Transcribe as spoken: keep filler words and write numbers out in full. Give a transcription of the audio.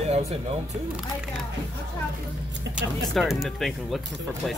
Yeah, I would say Nome too. I'm starting to think of looking for places.